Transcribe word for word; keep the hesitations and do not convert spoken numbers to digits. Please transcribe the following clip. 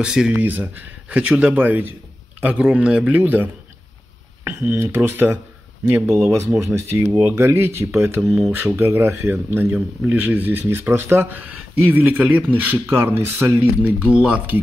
Сервиза. Хочу добавить огромное блюдо. Просто не было возможности его оголить, и поэтому шелкография на нем лежит здесь неспроста. И великолепный, шикарный, солидный, гладкий.